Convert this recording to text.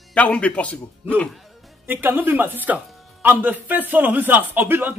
That won't be possible. No, it cannot be my sister. I'm the first son of this house. I'll be the one to